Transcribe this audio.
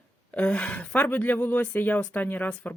Фарби для волосся я останній раз фарбувала.